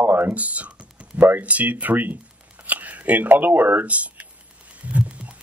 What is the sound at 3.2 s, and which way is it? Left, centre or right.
Speech, right.